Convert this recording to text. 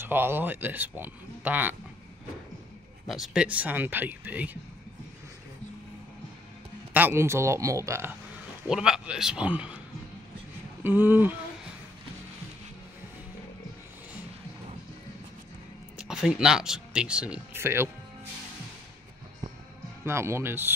So I like this one. That's a bit sandpapery. That one's a lot more better. What about this one? I think that's a decent feel. That one is